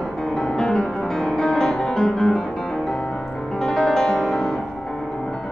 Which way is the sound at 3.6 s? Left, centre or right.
Centre.